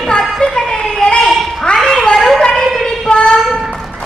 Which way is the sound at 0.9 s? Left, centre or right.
Centre.